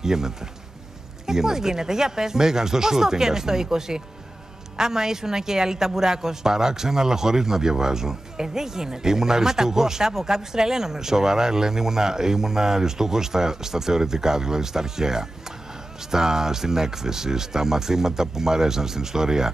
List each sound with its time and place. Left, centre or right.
0.0 s a woman's voice: centre